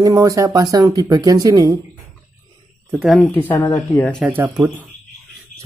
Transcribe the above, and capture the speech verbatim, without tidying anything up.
Ini mau saya pasang di bagian sini. Itu kan di sana tadi ya, saya cabut.